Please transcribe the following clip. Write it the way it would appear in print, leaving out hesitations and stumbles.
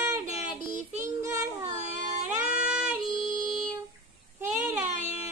Daddy finger, where are you? Here I.